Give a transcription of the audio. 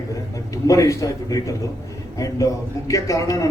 ನಂಗೆ ತುಂಬಾನೇ ಇಷ್ಟ ಆಯ್ತು ಟೈಟಲ್ಲು. ಆ್ಯಂಡ್ ಮುಖ್ಯ ಕಾರಣ.